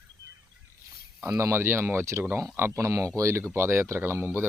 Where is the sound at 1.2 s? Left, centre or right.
Right.